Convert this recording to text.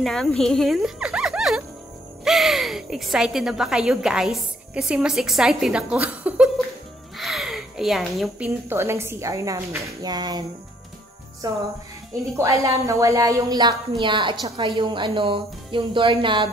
Namin. Excited na ba kayo, guys? Kasi mas excited ako. Ayan, yung pinto ng CR namin. Ayan. So, hindi ko alam na wala yung lock niya at saka yung ano, yung doorknob.